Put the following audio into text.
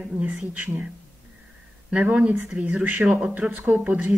Měsíčně. Nevolnictví zrušilo otrockou podřízenost.